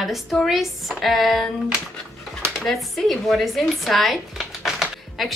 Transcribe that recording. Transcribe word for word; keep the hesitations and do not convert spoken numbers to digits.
Other stories, and let's see what is inside.